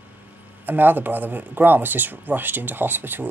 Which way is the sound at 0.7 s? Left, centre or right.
Right.